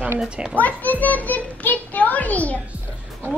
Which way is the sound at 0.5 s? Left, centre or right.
Left.